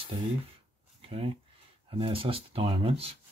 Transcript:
Steve, okay, and that's the diamonds.